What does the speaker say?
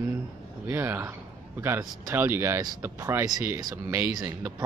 Yeah, we gotta tell you guys, the price here is amazing.